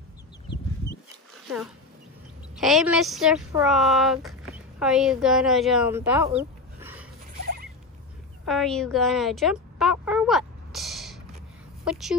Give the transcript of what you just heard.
No. Hey, Mr. Frog, are you gonna jump out? Oop. Are you gonna jump out or what? What you